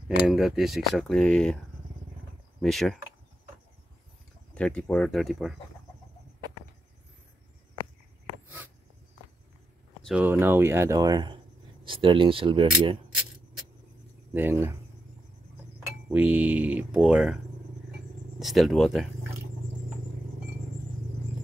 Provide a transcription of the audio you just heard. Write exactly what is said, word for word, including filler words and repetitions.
And that is exactly measure thirty-four thirty-four. So now we add our sterling silver here. Then we pour distilled water.